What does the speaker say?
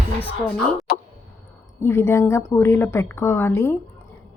తీసుకొని ఈ విధంగా పూరీలో పెట్టుకోవాలి.